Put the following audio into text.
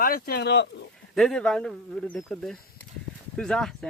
আরে চ্যাংরা। দে দে বান্ড দেখো দে। তুই যা।